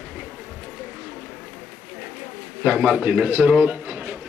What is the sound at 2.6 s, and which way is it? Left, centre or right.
Speech, right.